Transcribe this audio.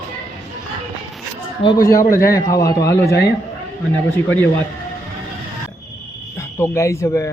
હવે પછી આપણે જઈએ ખાવા, તો હાલો જઈએ અને પછી કરીએ વાત. તો ગાઈસ, હવે.